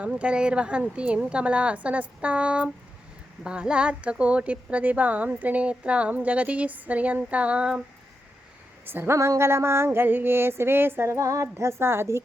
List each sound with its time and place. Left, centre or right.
0.0 s a woman's voice: centre
8.9 s a woman's voice: right
9.1 s a sound: right